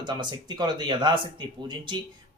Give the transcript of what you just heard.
తమ శక్తి కొలది యథాశక్తి పూజించి.